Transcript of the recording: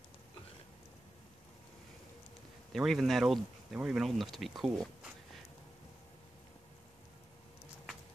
They weren't even that old. They weren't even old enough to be cool.